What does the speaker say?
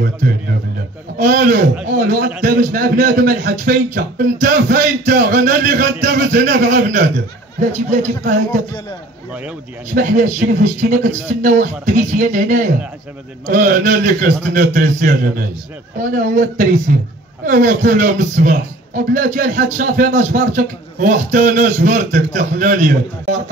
الا بالله. الو. الو، غدابز مع بنادم الحاج، فين انت؟ انت فين انت؟ أنا اللي غندابز هنا مع بنادم. بلاتي بلاتي، بقى هكاك. اسمح لي الشريف، واش انت كتستنى واحد ال électricien هنايا؟ أنا اللي كنستنى ال électricien هنايا. وأنا هو ال électricien. ايوا كلها من الصباح. وبلاتي الحاج، صافي أنا جبرتك. وحتى أنا جبرتك تحلالي.